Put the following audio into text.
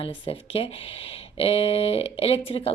Maalesef ki. Elektrik.